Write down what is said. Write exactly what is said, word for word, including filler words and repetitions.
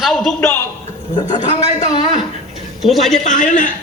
เข้าทุกดอก ทำไงต่อ สงสัยจะตายแล้วแหละ